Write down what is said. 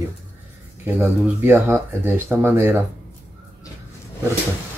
Que la luz viaja de esta manera, ¿cierto?